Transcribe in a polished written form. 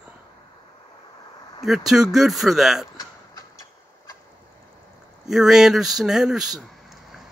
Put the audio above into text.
You're too good for that. You're Anderson Henderson.